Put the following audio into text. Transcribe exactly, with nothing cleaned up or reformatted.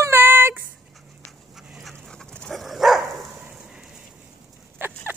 Max.